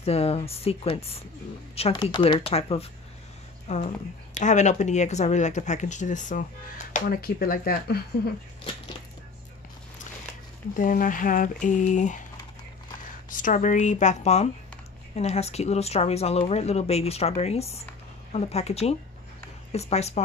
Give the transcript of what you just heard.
The sequins chunky glitter type of, I haven't opened it yet because I really like the package to this, so I want to keep it like that. Then I have a strawberry bath bomb, and it has cute little strawberries all over it, little baby strawberries on the packaging. It's by